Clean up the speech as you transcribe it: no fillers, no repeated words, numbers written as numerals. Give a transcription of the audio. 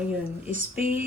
Ayun, space.